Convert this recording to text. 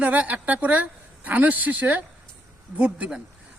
আপনারা একটা করে ধানের শীষে ভোট দিবেন।